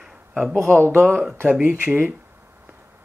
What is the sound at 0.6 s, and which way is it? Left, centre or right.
Speech, right.